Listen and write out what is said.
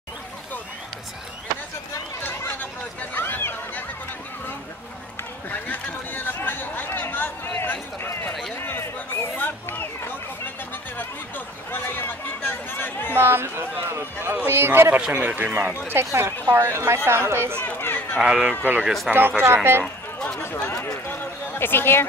Mom, will you get No, facendo il filmato. Take my card, my phone, please? A quello che stanno Don't drop facendo. Is he here?